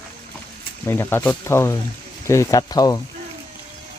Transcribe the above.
Mình rov qab tuaj thauj, thiaj li kab thauj.